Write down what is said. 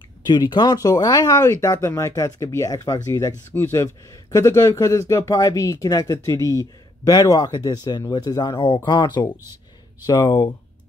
To the console. And I highly doubt that Minecraft's gonna be an Xbox Series X exclusive, because it's gonna probably be connected to the Bedrock Edition, which is on all consoles. So.